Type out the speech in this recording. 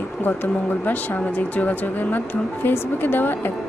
গত মঙ্গলবার সামাজিক যোগাযোগের মাধ্যম ফেসবুকে দেওয়া এক